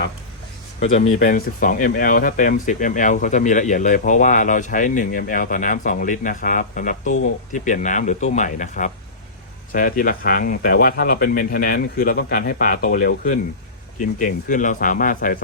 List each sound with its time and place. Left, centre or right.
1.2 s speech: left